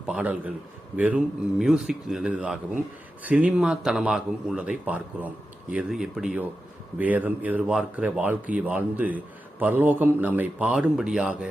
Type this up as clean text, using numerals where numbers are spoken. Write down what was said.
பாடல்கள் வெறும் மியூசிக் நிறைந்ததாகவும் சினிமாத்தனமாகவும் உள்ளதை பார்க்கிறோம். எது எப்படியோ, வேதம் எதிர்பார்க்கிற வாழ்க்கையை வாழ்ந்து பரலோகம் நம்மை பாடும்படியாக.